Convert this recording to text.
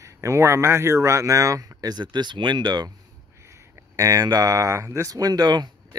And where I'm at here right now is at this window. And this window